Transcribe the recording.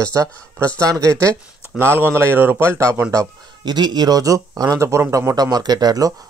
చేస్తా. ప్రస్తుతానికైతే 420 రూపాయలు top and top. ఇది ఈరోజు అనంతపురం టమోటా మార్కెట్ యార్డ్లో.